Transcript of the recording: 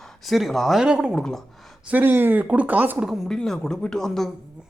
சரி, ஒரு 1000 ரூபா கூட கொடுக்கலாம். சரி, காசு கொடுக்க முடியலனா கூட போய்ட்டு அந்த.